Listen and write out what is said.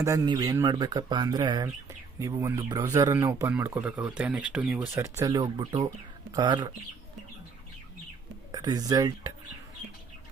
ಅದಾಗಿ ನೀವು ಏನು ಮಾಡಬೇಕಪ್ಪ ಅಂದರೆ, ನೀವು ಒಂದು ಬ್ರೌಸರನ್ನು ಓಪನ್ ಮಾಡ್ಕೋಬೇಕಾಗುತ್ತೆ. ನೆಕ್ಸ್ಟು ನೀವು ಸರ್ಚಲ್ಲಿ ಹೋಗ್ಬಿಟ್ಟು ಕಾರ್ ರಿಸಲ್ಟ್.